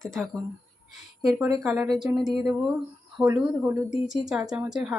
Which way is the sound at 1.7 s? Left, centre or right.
Centre.